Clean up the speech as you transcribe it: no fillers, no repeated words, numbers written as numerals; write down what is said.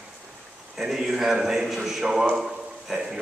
Any of you had an angel show up at